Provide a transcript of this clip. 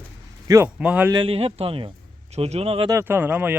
Yok, mahalleliyi hep tanıyor. Çocuğuna kadar tanır ama.